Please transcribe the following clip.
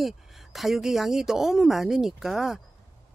다육이 양이 너무 많으니까.